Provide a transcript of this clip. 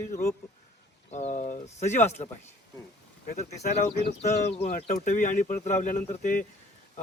रोप सजीव असलं पाहिजे, नाहीतर दिसायला वगैरे नुसतं टवटवी आणि परत लावल्यानंतर ते.